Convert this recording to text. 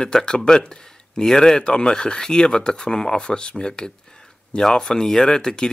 Het ek gebid, en die Here het aan my gegee wat ek van hom afgesmeek het. Ja, van die Here het ek hierdie